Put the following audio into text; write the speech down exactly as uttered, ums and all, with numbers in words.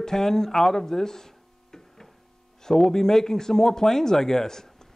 ten out of this. So we'll be making some more planes, I guess.